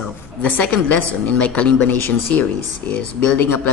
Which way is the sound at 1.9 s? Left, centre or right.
Left.